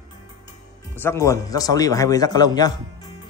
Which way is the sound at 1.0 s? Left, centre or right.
Centre.